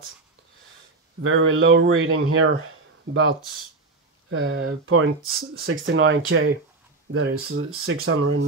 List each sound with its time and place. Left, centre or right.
1.2 s speech: right